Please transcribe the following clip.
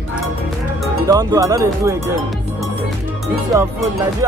You don't do, I don't do again. This your phone, Nigeria.